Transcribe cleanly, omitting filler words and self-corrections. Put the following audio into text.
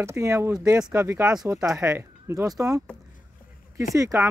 करती हैं उस देश का विकास होता है। दोस्तों, किसी काम।